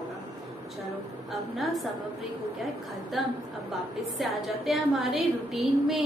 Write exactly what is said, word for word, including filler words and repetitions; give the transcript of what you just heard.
चलो अब ना समर ब्रेक हो गया है खत्म, अब वापस से आ जाते हैं हमारे रूटीन में।